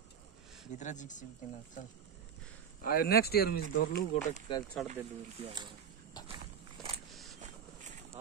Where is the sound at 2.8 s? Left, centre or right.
Left.